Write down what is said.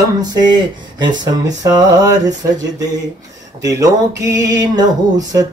से है संसार सजदे, दिलों की नहूसत।